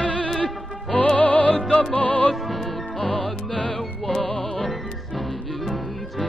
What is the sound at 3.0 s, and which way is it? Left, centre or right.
Music, left.